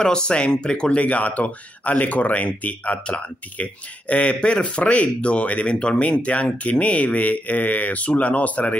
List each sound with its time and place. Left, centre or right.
0.0 s speech: left
3.1 s speech: left